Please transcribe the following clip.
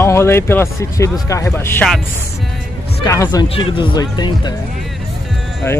Um rolê pela City dos carros rebaixados, os carros antigos dos 80. Aí.